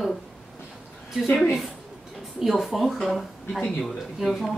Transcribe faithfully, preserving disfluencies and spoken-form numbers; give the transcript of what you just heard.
就是有缝合吗？一定有的，有缝。